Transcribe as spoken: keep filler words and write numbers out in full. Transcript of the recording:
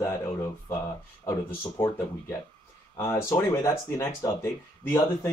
That out of uh, out of the support that we get. Uh, so anyway, that's the next update. The other thing.